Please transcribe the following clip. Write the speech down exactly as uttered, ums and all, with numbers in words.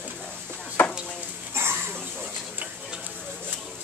Not go away.